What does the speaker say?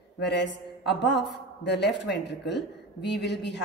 Whereas above the left ventricle, we will be